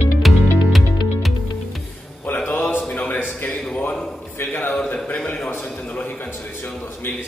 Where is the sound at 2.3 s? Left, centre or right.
Left.